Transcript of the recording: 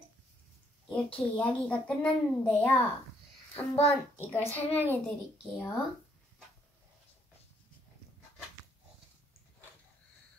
이렇게 이야기가 끝났는데요. 한번 이걸 설명해 드릴게요.